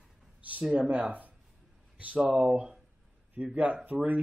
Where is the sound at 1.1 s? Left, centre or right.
Right.